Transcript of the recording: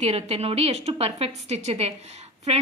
ಇರುತ್ತೆ. ನೋಡಿ ಎಷ್ಟು ಪರ್ಫೆಕ್ಟ್ ಸ್ಟಿಚ್ ಇದೆ. ಫ್ರೆಂಡ್ಸ್.